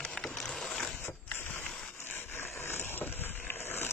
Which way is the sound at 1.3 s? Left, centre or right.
Left.